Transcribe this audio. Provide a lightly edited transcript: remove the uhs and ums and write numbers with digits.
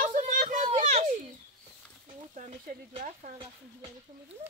او میشه لیدو هستن وقتی دیگه تو می‌دونه.